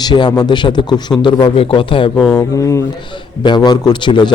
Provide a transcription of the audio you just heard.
সে আমাদের সাথে খুব সুন্দরভাবে কথা এবং ব্যবহার করছিল।